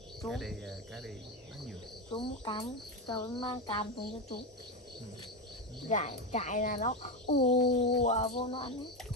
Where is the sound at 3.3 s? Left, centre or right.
Left.